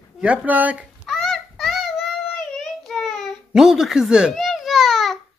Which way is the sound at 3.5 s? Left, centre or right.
Centre.